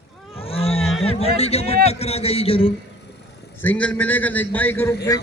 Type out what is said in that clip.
Ball boundary के ऊपर टकरा गई जरूर, सिंगल मिलेगा लेग बाई के रूप में।